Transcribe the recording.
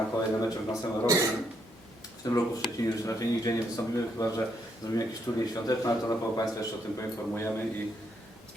Kolejne mecze w następnym roku. W tym roku w Szczecinie już raczej nigdzie nie wystąpimy, chyba że zrobimy jakiś turniej świąteczny, ale to na pewno Państwa jeszcze o tym poinformujemy i